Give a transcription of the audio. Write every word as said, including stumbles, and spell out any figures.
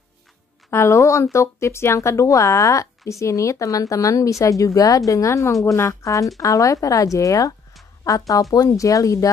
Lalu untuk tips yang kedua, di sini teman-teman bisa juga dengan menggunakan aloe vera gel ataupun gel lidah.